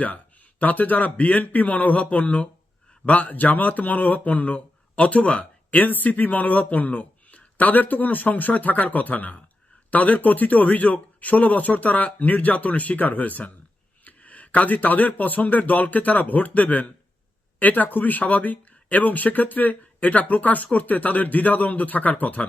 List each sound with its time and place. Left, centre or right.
0.6 s speech: left